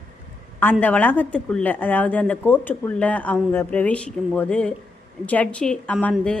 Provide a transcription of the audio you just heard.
அந்த வளாகத்துக்குள்ளே, அதாவது அந்த கோர்ட்டுக்குள்ளே அவங்க பிரவேசிக்கும் போது ஜட்ஜி அமர்ந்து.